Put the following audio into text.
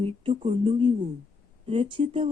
ಇಟ್ಟುಕೊಂಡು ಇವು. ರಚಿತ.